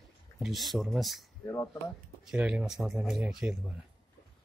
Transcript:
Rejissyorimiz Beryaptimi? Kerakli maslahatlar bergan keldi mana.